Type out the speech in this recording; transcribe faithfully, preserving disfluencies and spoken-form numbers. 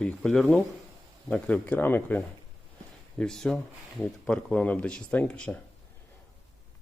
Їх полірнув, накрив керамікою і все. І тепер, коли вона буде чистенька ще,